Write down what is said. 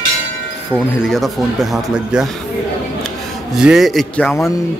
Phone हिल गया था, phone पे हाथ लग गया। ये 51।